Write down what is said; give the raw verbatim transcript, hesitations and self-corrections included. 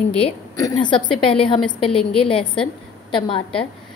सबसे पहले हम इस पर लेंगे लहसुन, टमाटर।